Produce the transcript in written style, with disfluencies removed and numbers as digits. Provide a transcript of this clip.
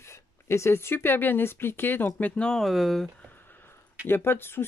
Et c'est super bien expliqué, donc maintenant, il n'y a pas de souci.